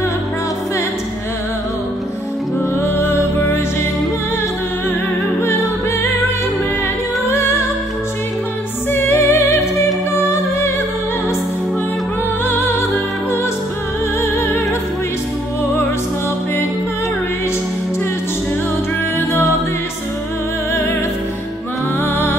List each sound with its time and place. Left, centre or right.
2.7 s music: left
9.1 s music: left
22.0 s music: left